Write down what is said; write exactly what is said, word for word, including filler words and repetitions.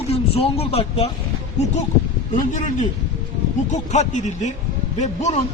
Bugün Zonguldak'ta hukuk öldürüldü, hukuk katledildi ve bunun